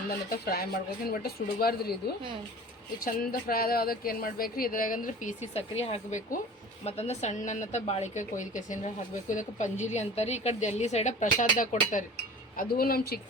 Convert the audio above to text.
ಚಂದನತ್ತ fry ಮಾಡ್ಕೋತೀನಿ. ಒಟ್ಟು ಸುಡಬಾರ್ದ್ರಿ ಇದು. ಇದು ಚಂದ ಫ್ರೈ ಆದ ಅದಕ್ಕೆ ಏನು ಮಾಡ್ಬೇಕ್ರಿ, ಇದ್ರಾಗಂದ್ರೆ ಪೀಸಿ ಸಕ್ರೆ ಹಾಕಬೇಕು. ಮತ್ತಂದ್ರೆ ಸಣ್ಣನತ್ತ ಬಾಳಿಕಾಯಿ ಕೊಯ್ದು ಕೆಸಿಂದ್ರ ಹಾಕಬೇಕು. ಇದಕ್ಕೆ ಪಂಜಿರಿ ಅಂತಾರೆ. ಈ ಕಡೆ ಡೆಲ್ಲಿ ಸೈಡ ಪ್ರಸಾದ ಕೊಡ್ತಾರೆ. ಅದು ನಮ್ಮ ಚಿಕ್ಕ.